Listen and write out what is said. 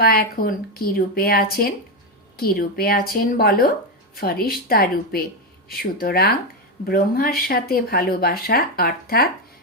এখন কি রূপে আছেন? কি রূপে আছেন বলো? ফরিশতা রূপে। সুতরাং ব্রহ্মার সাথে ভালোবাসা অর্থাৎ